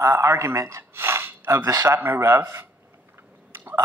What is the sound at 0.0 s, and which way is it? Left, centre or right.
Speech, right.